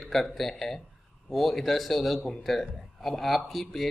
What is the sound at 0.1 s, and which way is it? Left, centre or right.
Speech, centre.